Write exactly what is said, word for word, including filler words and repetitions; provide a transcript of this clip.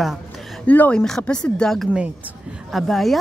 לא, היא מחפשת דג מת. הבעיה